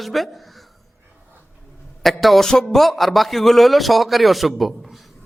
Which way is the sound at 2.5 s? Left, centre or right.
Centre.